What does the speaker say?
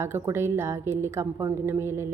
ಕೂಡ ಇಲ್ಲ. ಹಾಗೆ ಇಲ್ಲಿ ಕಾಂಪೌಂಡಿನ ಮೇಲೆ.